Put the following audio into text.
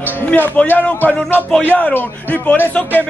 Me apoyaron cuando no apoyaron y por eso que me